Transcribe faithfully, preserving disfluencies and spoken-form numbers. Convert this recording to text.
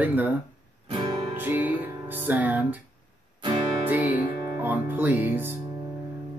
The G sand, D on please.